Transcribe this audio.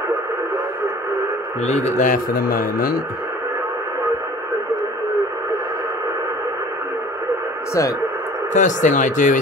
We'll leave it there for the moment. So, first thing I do is